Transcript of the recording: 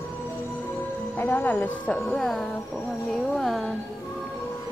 Cái đó là lịch sử của ngôi miếu.